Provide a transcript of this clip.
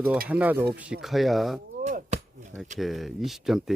하나도 없이 커야 이렇게 20점대.